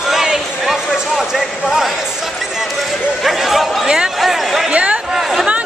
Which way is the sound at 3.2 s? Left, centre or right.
Centre.